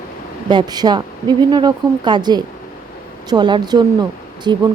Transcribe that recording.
ব্যবসা, বিভিন্ন রকম কাজে চলার জন্য জীবন।